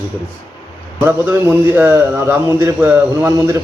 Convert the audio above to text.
করেছি। আমরা প্রথমে মন্দির, রাম মন্দিরে, হনুমান মন্দিরে।